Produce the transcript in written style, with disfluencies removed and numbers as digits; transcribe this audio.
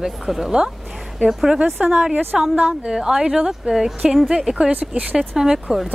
Kurulu. Profesyonel yaşamdan ayrılıp kendi ekolojik işletmemi kurdum.